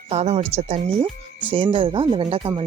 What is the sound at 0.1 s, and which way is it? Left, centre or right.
Speech, right.